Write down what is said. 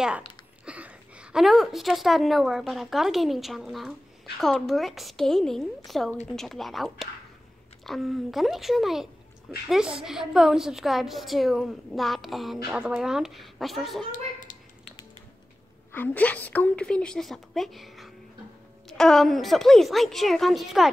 Yeah. I know it's just out of nowhere, but I've got a gaming channel now called Brixx Gaming, so you can check that out. I'm gonna make sure this phone subscribes to that and the other way around, vice versa. I'm just going to finish this up, okay? So please like, share, comment, subscribe.